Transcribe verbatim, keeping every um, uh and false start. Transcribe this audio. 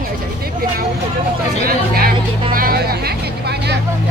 Nghệ sĩ tiếp đi ha quý cô chú anh chị. Dạ, chị ba hát nha chị ba nha.